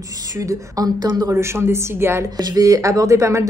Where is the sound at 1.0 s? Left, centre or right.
Right.